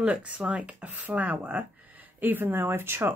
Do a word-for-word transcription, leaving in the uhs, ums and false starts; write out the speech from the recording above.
Looks like a flower, even though I've chopped.